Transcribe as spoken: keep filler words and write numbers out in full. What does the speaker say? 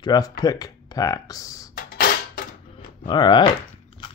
Draft pick packs. All right.